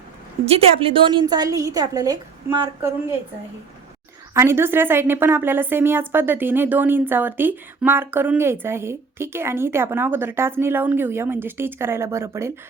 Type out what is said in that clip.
जिथे आपली 2 इंच आली इथे आपल्याला एक मार्क करून घ्यायचं आहे आणि दुसऱ्या साईडने पण आपल्याला सेम याच पद्धतीने 2 इंचावरती मार्क करून घ्यायचं आहे. ठीक आहे. आणि इथे आपण अगोदर टाचणी लावून घेऊया, म्हणजे स्टिच करायला बरं पडेल.